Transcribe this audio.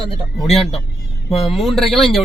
ஓடியான்ட்டோம். 3:30க்கெல்லாம் இங்கே.